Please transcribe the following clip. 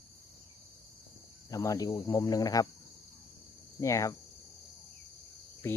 เรามาดูอีกมุมหนึ่งนะครับ เนี่ยครับ ปี